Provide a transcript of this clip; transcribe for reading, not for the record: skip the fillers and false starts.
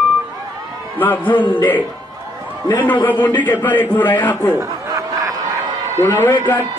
Mavunde, nenda ukavundike pale kura yako, unaweka.